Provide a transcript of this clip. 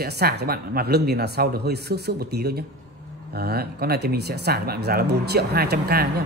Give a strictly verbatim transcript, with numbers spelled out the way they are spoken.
Sẽ xả cho bạn mặt lưng thì là sau được hơi xước xước một tí thôi nhé. Đấy, con này thì mình sẽ xả cho bạn giá là bốn triệu hai trăm k nhé.